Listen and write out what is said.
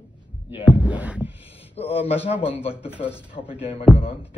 Yeah. No. Imagine I won like the first proper game I got on.